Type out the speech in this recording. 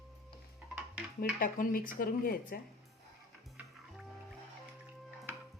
मीठ टाकून मिक्स करून घ्यायचं आहे.